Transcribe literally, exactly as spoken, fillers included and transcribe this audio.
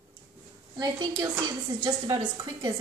And I think you'll see this is just about as quick as